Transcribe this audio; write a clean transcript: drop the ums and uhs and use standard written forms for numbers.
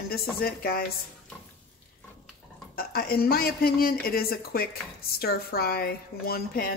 And this is it, guys. In my opinion, it is a quick stir fry, one pan.